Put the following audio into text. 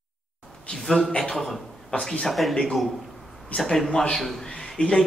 Qui veut être heureux. Parce qu'il s'appelle l'ego. Il s'appelle moi-je. Et il a